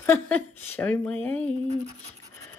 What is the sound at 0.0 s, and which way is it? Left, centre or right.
A woman's voice, centre.